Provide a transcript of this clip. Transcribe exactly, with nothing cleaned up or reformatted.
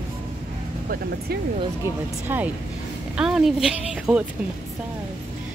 But the material is giving tight. I don't even think they go up to my size.